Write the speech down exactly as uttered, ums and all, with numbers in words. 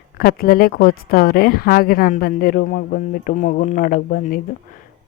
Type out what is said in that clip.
ಕತ್ಲಲ್ಲೇ ಕೋಚ್ತಾವ್ರೆ. ಹಾಗೆ ನಾನು ಬಂದೆ ರೂಮಿಗೆ ಬಂದುಬಿಟ್ಟು ಮಗುನ ನೋಡೋಕೆ ಬಂದಿದ್ದು.